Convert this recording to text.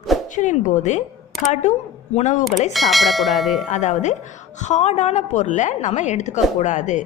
காய்ச்சலின் போது கடும் உணவுகளை சாப்பிடக்கூடாது. அதாவது ஹார்டான பொருளை நம்ம எடுத்துக்கக்கூடாது.